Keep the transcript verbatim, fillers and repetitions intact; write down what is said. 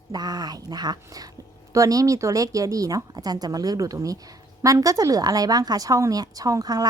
ได้นะคะ ตัวนี้มีตัวเลขเยอะดีเนาะอาจารย์จะมาเลือกดูตรงนี้ มันก็จะเหลืออะไรบ้างคะช่องนี้ช่องข้างล่าง